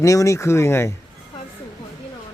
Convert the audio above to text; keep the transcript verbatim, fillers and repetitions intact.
นิ้วนี่คือยังไง ความสูงของที่นอน